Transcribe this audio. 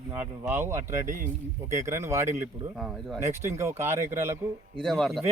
Wow అట్రడి ఒక ఎకరాన్ని వాడిండ్రు ఇప్పుడు. ఇది నెక్స్ట్ ఇంకా ఒక 6 ఎకరాలకు ఇదే వాడతా. ఇవే.